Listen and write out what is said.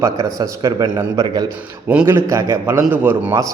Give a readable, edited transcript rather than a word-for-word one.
பார்க்குற சப்ஸ்கிரைபர் நண்பர்கள், உங்களுக்காக வளர்ந்து வரும் மாஸ்.